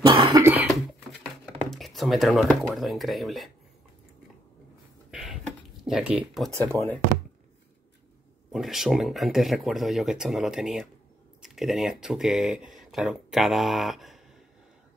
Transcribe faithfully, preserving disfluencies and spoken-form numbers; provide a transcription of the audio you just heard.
Esto me trae unos recuerdos increíbles. Y aquí pues te pone un resumen. Antes recuerdo yo que esto no lo tenía. Que tenías tú que, claro, cada,